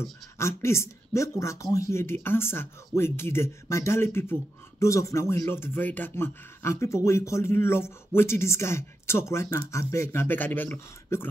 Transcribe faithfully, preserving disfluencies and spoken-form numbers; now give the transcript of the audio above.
At least make una come hear the answer wey give them. My darling people, those of una wey love the Very Dark Man and people wey equally love wetin this guy talk right now, I beg, na beg, I beg, make una.